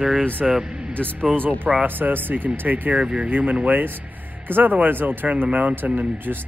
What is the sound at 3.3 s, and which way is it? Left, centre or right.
Speech, right.